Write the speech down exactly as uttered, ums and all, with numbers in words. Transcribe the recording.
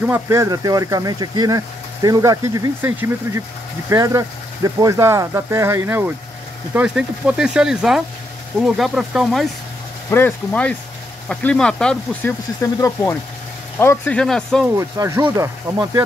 De uma pedra, teoricamente, aqui, né? Tem lugar aqui de vinte centímetros de, de pedra depois da, da terra aí, né, Hudson? Então eles têm que potencializar o lugar para ficar o mais fresco, mais aclimatado possível para o sistema hidropônico. A oxigenação, Hudson, ajuda a manter a